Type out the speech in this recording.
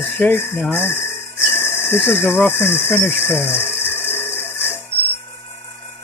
Shape now. This is the roughing finish pass.